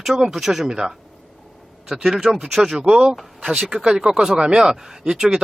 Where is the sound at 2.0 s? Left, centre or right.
Centre.